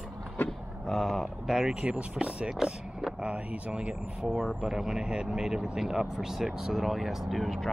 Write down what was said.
Battery cables for 6. He's only getting 4, but I went ahead and made everything up for 6 so that all he has to do is drop.